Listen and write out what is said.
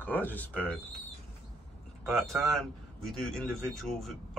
Gorgeous bird. About time we do individual.